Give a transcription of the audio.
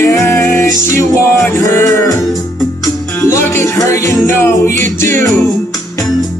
Yes, you want her. Look at her, you know you do.